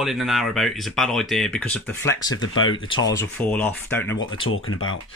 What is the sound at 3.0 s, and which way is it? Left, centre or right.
Speech, centre.